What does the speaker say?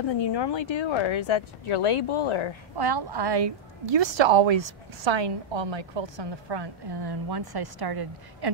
Something you normally do, or is that your label, or? Well, I used to always sign all my quilts on the front, and then once I started